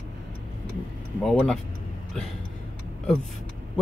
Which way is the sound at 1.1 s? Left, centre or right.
Centre.